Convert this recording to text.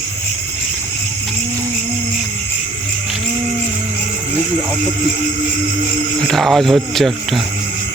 একটা আওয়াজ হচ্ছে একটা।